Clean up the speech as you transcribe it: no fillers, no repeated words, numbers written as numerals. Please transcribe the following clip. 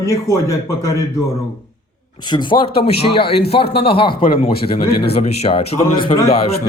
Не ходят по коридору. З інфарктом ще я інфаркт на ногах переносять іноді, не заміщають. Що ти мені розповідаєш?